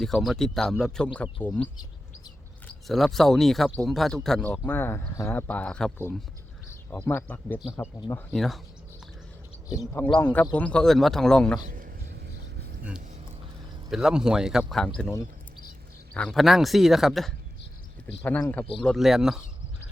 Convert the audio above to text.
ที่เขามาติดตามรับชมครับผม สำหรับเสาร์นี้ครับ ผมพาทุกท่านออกมาหาป่าครับ ผม ออกมาปักเบ็ดนะครับ ผมเนาะนี่เนาะ เป็นทองร่องครับ ผมเขาเอิ้นว่าทองร่องเนาะ เป็นลำห้วยครับข้างถนน ทางพนังซี่นะครับเด้อ เป็นพนังครับ ผมรถแลนเนาะ